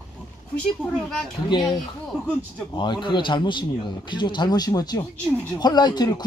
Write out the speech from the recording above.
90%가 경량이고. 흙은 진짜 못 아, 그거 잘못 심은 거예요. 그죠? 잘못 심었죠? 무지무지 펄라이트를.